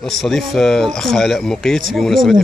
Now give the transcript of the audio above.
نستضيف الأخ علاء مقيت بمناسبة.